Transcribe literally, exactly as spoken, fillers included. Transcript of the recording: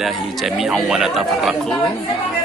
Jami'an wa la tafarraqu.